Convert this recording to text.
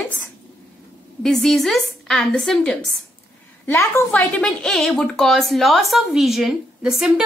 Diseases and the symptoms. Lack of vitamin A would cause loss of vision. The symptoms